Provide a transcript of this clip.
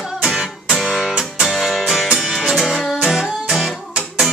Whoa.